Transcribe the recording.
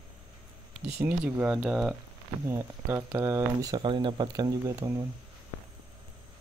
Di sini juga ada ini ya, karakter yang bisa kalian dapatkan juga teman-teman.